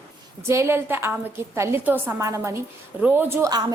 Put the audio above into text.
జయలలిత ఆమెకి తల్లితో సమానమని, రోజు ఆమె